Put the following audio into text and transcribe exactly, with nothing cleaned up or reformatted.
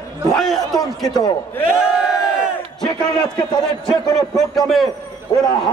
ভয়ে আতঙ্কিত, যে কারণে আজকে তাদের যে কোনো প্রোগ্রামে ওরা।